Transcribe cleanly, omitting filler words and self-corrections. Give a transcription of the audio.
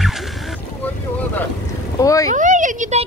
Ой. Ой, не дай.